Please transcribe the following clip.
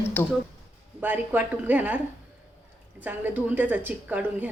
तो बारीक वाटून घेणार, चांगले धुवून त्याचा चीक काढून घेणार.